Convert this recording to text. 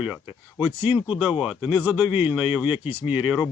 Оцінку давати незадовільної в якійсь мірі роботи.